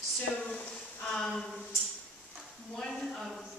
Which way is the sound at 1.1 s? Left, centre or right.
Centre.